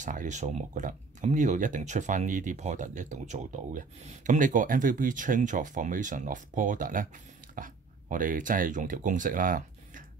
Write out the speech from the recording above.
晒啲數目噶啦。咁呢度一定出翻呢啲 product，一定會做到嘅。咁你個 enthalpy change of formation of product 咧，啊，我哋真係用條公式啦。